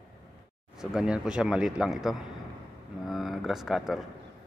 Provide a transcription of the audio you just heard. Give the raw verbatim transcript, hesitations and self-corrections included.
So ganyan po siya, maliit lang ito na grass cutter.